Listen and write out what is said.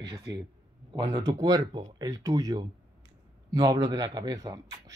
Es decir, cuando tu cuerpo, el tuyo, no hablo de la cabeza,